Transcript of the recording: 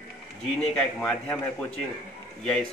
जीने का एक माध्यम है कोचिंग या।